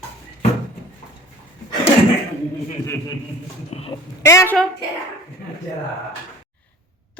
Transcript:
এ আসো।